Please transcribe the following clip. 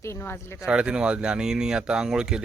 3 वाजले. 3:30 वाजले आणि हिनी आता आंघोळ केली.